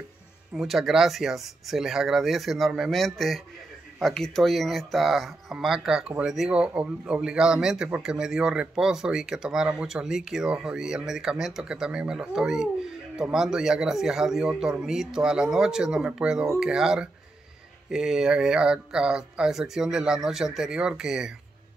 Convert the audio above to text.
Muchas gracias, se les agradece enormemente. Aquí estoy en esta hamaca, como les digo, obligadamente porque me dio reposo y que tomara muchos líquidos y el medicamento que también me lo estoy tomando. Ya gracias a Dios dormí toda la noche, no me puedo quejar, a excepción de la noche anterior que